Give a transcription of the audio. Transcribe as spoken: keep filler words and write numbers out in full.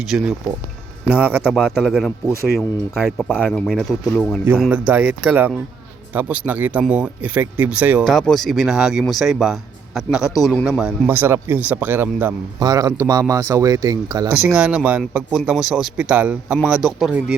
Video niyo po. Nakakataba talaga ng puso yung kahit papaano may natutulungan ka. Yung nag-diet ka lang, tapos nakita mo effective sa'yo, tapos ibinahagi mo sa iba, at nakatulong naman, masarap yun sa pakiramdam. Para kang tumama sa weteng ka lang. Kasi nga naman, pagpunta mo sa ospital, ang mga doktor hindi